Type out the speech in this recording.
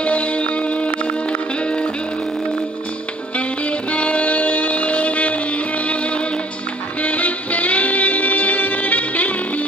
(no speech)